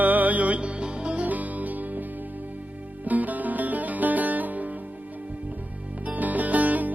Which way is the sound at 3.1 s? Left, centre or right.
Right.